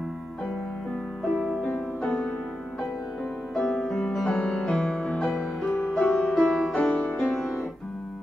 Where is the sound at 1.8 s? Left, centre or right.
Centre.